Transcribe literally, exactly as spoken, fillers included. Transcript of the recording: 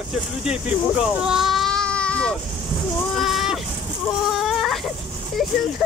Всех людей перепугал.